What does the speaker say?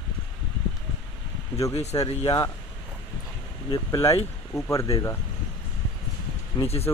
जो कि सरिया ये प्लाई ऊपर देगा, नीचे से।